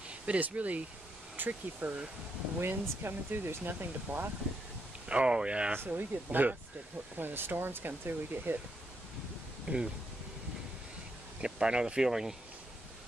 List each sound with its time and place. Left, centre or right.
0.3 s speech: right
5.0 s speech: right
5.9 s speech: right
9.7 s speech: right
11.4 s speech: centre